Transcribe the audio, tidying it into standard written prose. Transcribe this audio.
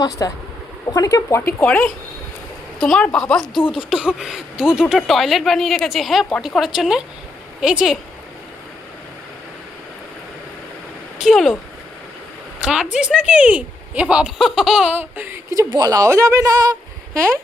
Master, ওখানে কেউ পটি করে? তোমার বাবা দু দুটো টয়লেট বানিয়ে রেখেছে, হ্যাঁ, পটি করার জন্যে। এই যে কি হলো, কাঁদছিস নাকি? এ বাবা, কিছু বলাও যাবে না। হ্যাঁ।